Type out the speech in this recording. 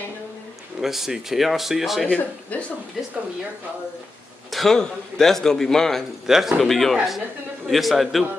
Let's see. Can y'all see us in here? This gonna be your closet. Huh? That's gonna be mine. That's gonna be yours. Yes, I do.